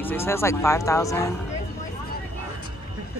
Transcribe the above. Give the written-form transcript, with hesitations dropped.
It says like 5,000.